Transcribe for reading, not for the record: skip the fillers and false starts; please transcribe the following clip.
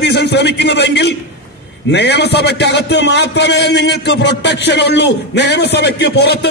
സതീശൻ ശ്രമിക്കുന്നതെങ്കിൽ നിയമസഭയ്ക്കകത്ത് മാത്രമേ നിങ്ങൾക്ക് പ്രൊട്ടക്ഷൻ ഉള്ളൂ, നിയമസഭയ്ക്ക് പുറത്ത്.